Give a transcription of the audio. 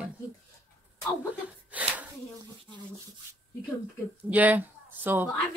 Oh, what the? Yeah, so.